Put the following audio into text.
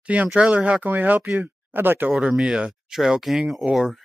TM Trailer, how can we help you? I'd like to order me a Trail King or